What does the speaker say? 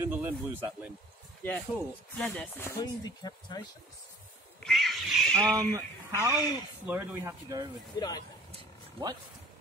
In the limb, lose that limb. Yeah. Cool. They're Queen decapitations. How slow do we have to go with We don't. What?